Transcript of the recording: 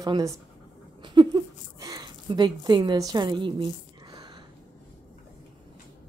From this big thing that's trying to eat me.